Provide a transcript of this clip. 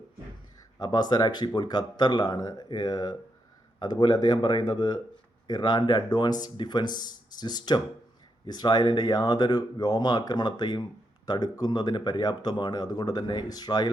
Abbas Araghchi ഇപ്പോൾ ഖത്തറിലാണ്. അതുപോലെ അദ്ദേഹം പറയുന്നത് ഇറാന്റെ advance defence system ഇസ്രായേലിന്റെ യാതൊരു വ്യോമാക്രമണത്തെയും തടുക്കുന്നതിന് പര്യാപ്തമാണ്. അതുകൊണ്ട് തന്നെ ഇസ്രായേൽ